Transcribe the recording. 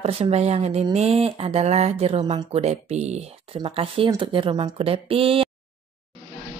Persembahyangan ini adalah Jero Mangku Depi. Terima kasih untuk Jero Mangku Depi.